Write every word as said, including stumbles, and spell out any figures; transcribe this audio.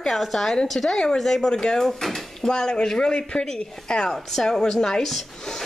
Outside, and today I was able to go while it was really pretty out, so it was nice.